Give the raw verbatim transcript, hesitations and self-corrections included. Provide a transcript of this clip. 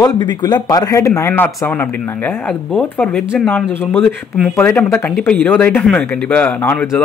பிபிக்குள்ள per head nine nought seven அப்படின்னாங்க. அது both for veg and non veg சொல்லும்போது இப்போ முப்பது ஐட்டம் இருந்தால் கண்டிப்பாக இருபது ஐட்டம் கண்டிப்பாக நான்வெஜ்.